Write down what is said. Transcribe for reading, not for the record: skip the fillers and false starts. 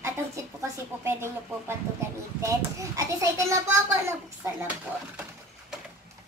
At ang tip po kasi po pwede nyo po pa ito gamitin. At excited na po ako, nabuksan na po.